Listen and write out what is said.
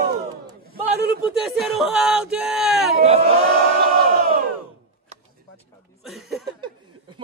Barulho pro terceiro round!